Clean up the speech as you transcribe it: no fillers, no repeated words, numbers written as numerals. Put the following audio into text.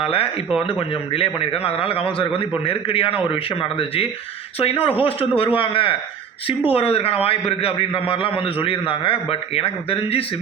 இப்போ வந்து கொஞ்சம் டிலே பண்ணியிருக்காங்க. அதனால் கமல் சாருக்கு வந்து இப்போ நெருக்கடியான ஒரு விஷயம் நடந்துச்சு. ஸோ இன்னொரு ஹோஸ்ட் வந்து வருவாங்க, சிம்பு வருவதற்கான வாய்ப்பு இருக்குது அப்படின்ற மாதிரிலாம் வந்து சொல்லியிருந்தாங்க. பட் எனக்கு தெரிஞ்சு